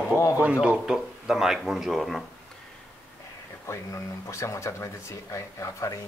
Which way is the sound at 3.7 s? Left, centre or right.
Left.